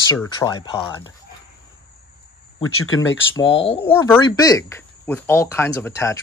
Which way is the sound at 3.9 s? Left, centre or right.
Centre.